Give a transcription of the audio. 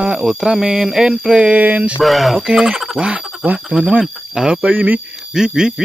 Ultraman and Friends. Oke, wah, wah teman-teman, apa ini? Wih, wih, wih.